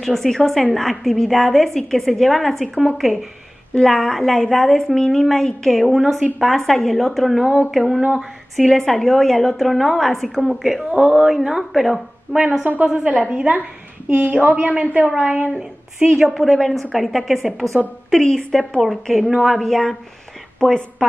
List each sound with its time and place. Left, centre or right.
0.0 s a woman's voice: centre
3.8 s a woman's voice: centre
7.8 s speech: centre
8.6 s a woman's voice: centre
10.8 s a woman's voice: centre
12.4 s a woman's voice: centre
16.3 s a woman's voice: centre
19.6 s a woman's voice: centre